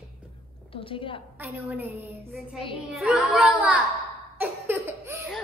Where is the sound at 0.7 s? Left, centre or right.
Centre.